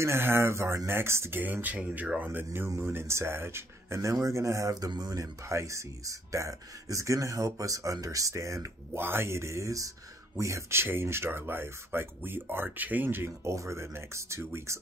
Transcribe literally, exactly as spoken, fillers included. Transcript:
We're gonna have our next game changer on the new moon in Sag, and then we're gonna have the moon in Pisces that is gonna help us understand why it is we have changed our life. Like, we are changing over the next two weeks.